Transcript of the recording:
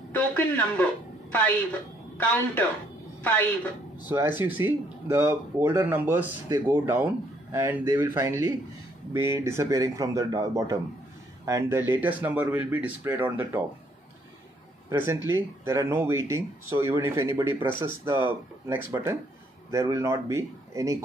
Token number 5, counter 5. So as you see, the older numbers, they go down and they will finally be disappearing from the bottom, and the latest number will be displayed on the top. Presently there are no waiting, so even if anybody presses the next button, there will not be any.